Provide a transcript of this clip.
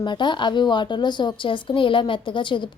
అవి వాటర్లో సోక్ చేసుకుని ఇలా మెత్తగా.